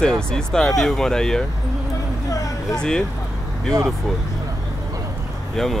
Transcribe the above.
See star baby mother here. You see? Beautiful. Yeah, man.